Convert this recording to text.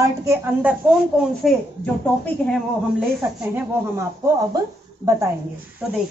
के अंदर कौन कौन से जो टॉपिक हैं वो हम ले सकते हैं, वो हम आपको अब बताएंगे। तो देखिए।